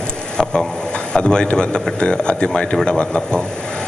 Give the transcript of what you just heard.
അപ്പം അതുമായിട്ട് ബന്ധപ്പെട്ട് ആദ്യമായിട്ട് ഇവിടെ വന്നപ്പോൾ